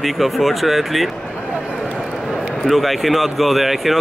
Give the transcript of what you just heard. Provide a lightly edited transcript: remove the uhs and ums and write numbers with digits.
Unfortunately. Look, I cannot go there. I cannot.